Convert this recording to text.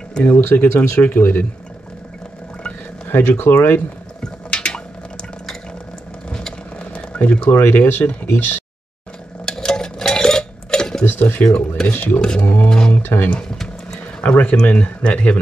And it looks like it's uncirculated. Hydrochloride acid, HC. This stuff here will last you a long time. I recommend not having